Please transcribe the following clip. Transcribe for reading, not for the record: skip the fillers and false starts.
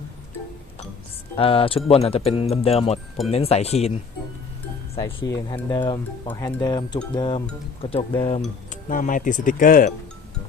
ชุดบนอาจจะเป็นเดิมๆหมด ผมเน้นสาย clean สาย clean แฮนด์เดิมปลอกแฮนด์เดิม จุกเดิม กระจกเดิม หน้าไม้ติดสติกเกอร์